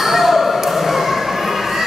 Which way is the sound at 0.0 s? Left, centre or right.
Centre.